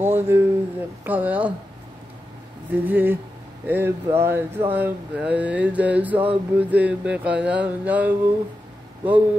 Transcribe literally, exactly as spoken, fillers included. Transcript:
More news coming up to see if I try if there's some make a now move.